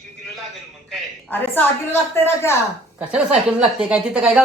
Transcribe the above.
Kilo लागेल मग काय. अरे 6 किलो लागतंय राजा. कशाला सायकल लागते काय तिथं काय?